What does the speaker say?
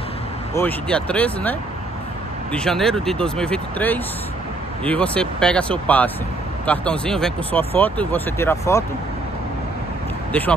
Hoje, dia 13, né? De janeiro de 2023. E você pega seu passe. O cartãozinho vem com sua foto e você tira a foto. Deixa uma